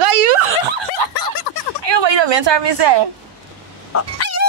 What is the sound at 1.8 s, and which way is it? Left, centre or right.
Speech, right.